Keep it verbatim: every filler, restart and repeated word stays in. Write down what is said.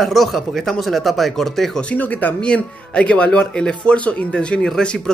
Rojas porque estamos en la etapa de cortejo, sino que también hay que evaluar el esfuerzo, intención y reciprocidad.